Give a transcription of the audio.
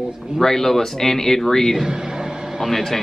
Ray Lewis, and Ed Reed on their team.